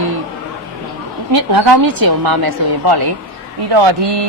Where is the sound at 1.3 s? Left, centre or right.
Right.